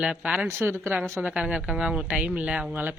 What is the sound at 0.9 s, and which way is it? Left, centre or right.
Speech, right.